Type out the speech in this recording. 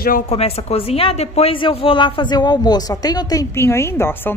Feijão começa a cozinhar, depois eu vou lá fazer o almoço. Ó, tem um tempinho ainda, ó, são